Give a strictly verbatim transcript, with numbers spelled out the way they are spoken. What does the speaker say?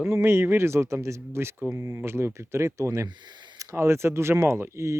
Ну, ми її вирізали там десь близько, можливо, півтори тони. Але це дуже мало. І